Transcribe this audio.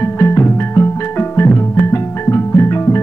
(no speech)